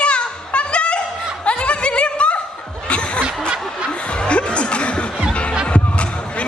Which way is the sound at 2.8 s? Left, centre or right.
Left.